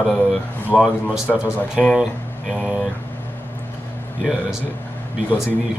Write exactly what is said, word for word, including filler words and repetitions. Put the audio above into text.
To vlog as much stuff as I can, and yeah, that's it. Biko T V.